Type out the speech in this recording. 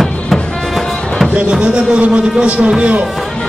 Για το τέταρτο Δημοτικό Σχολείο.